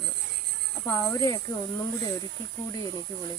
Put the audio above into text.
അപ്പോൾ അവരെയൊക്കെ ഒന്നും കൂടി ഒരിക്കൽ കൂടി എനിക്ക്.